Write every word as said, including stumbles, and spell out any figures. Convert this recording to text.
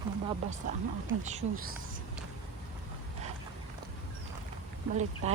Mababasa ang aking shoes. Balik tayo.